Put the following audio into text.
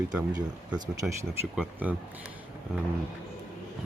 I tam, gdzie powiedzmy części na przykład te